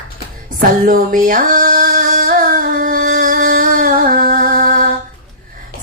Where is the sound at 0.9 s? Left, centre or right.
Right.